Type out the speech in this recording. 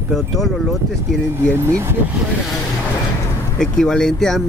Pero todos los lotes tienen 10.000 pies cuadrados, equivalente a